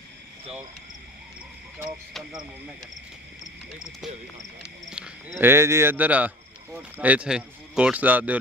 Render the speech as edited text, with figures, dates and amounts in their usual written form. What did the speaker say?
چوک سکندر مومن۔ ایہہ جی ایدھر آ، ایتھے کوٹ سادات دے۔